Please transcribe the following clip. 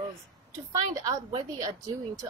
To find out what they are doing to